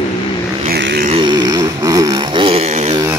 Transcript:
(no speech)